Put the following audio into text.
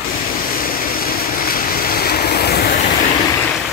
(no speech)